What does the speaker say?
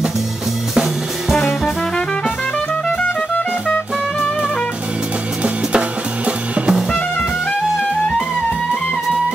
(no speech)